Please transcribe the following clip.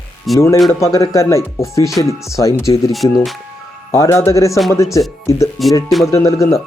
ലൂണയുടെ പകരക്കാരനായി officially sign ചെയ്തിരിക്കുന്നു. ആരാധകരെ സംബന്ധിച്ച് ഇത് ഇരട്ടി മധുരം നൽകുന്ന